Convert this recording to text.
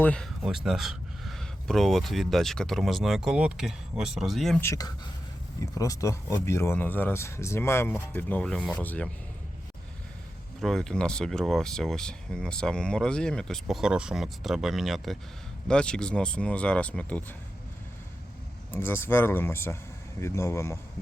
Ось наш провод від датчика тормозної колодки, ось роз'ємчик, і просто обірвано. Зараз знімаємо, відновлюємо роз'єм. Провід у нас обірвався ось на самому роз'ємі, тобто по-хорошому це треба міняти датчик зносу. Ну, зараз ми тут засверлимося, відновимо.